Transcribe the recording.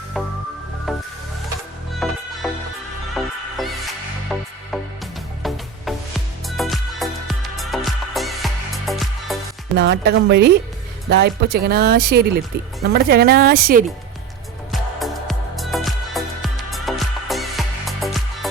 നാട്ടകം വഴി ദാ ഇപ്പോൾ ചങ്ങനാശ്ശേരിയിലെത്തി. നമ്മുടെ ചങ്ങനാശ്ശേരി.